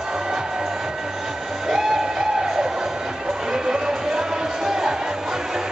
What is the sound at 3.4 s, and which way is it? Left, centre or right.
Music, centre.